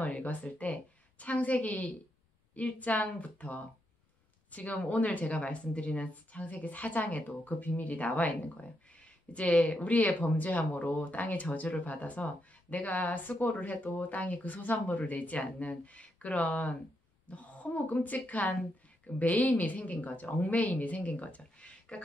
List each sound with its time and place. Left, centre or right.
0.0 s speech: left
18.5 s a sound: centre
19.1 s speech: left